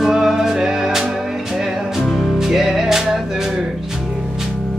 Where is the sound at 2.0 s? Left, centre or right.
Centre.